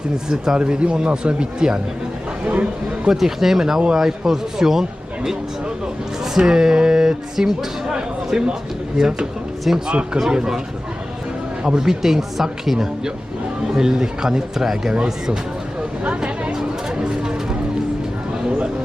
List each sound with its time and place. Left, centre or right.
0.3 s speech: centre
0.6 s speech: right
3.1 s speech: centre
11.6 s speech: centre
14.9 s speech: right
16.0 s a sound: right